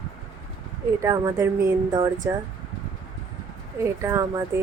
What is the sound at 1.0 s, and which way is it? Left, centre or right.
A woman's voice, centre.